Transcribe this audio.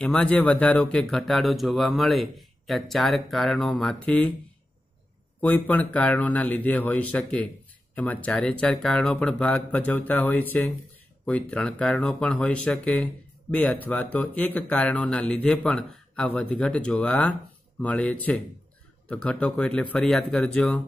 એમાં જે વધારો કે ઘટાડો જોવા મળે એ આ ચાર કારણોમાંથી કોઈ પણ કારણોના લીધે હોઈ શકે. એમાં ચારે ચાર કારણો પણ ભાગ ભજવતા હોય છે, કોઈ ત્રણ કારણો પણ હોઈ શકે, બે અથવા તો એક કારણોના લીધે પણ આ વધઘટ જોવા મળે છે. તો ઘટકો એટલે ફરી યાદ કરજો.